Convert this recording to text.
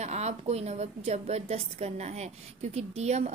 आपको inner work ज़बरदस्त करना है, क्योंकि डीएम।